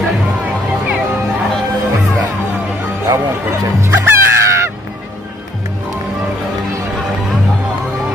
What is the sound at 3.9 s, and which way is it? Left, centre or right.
Music, right.